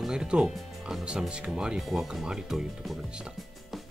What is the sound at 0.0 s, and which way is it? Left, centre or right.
Speech, centre.